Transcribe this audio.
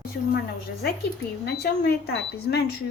Ось у мене вже закипів. На цьому етапі зменшую.